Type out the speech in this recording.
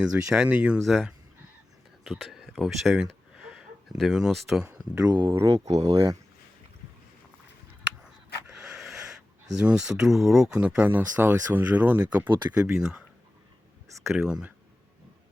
Звичайний ЮМЗ. Тут взагалі він 92-го року, але з 92-го року, напевно, остались лонжерони, капот і кабіна з крилами.